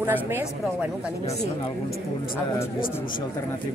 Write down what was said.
Algunes més, però bueno, tenim sí. Són alguns punts de distribució alternativa.